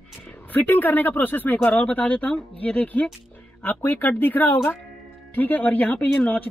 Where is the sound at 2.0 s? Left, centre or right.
Left.